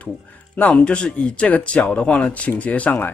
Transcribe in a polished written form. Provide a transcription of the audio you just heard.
图。那我们就是以这个角的话呢，倾斜上来。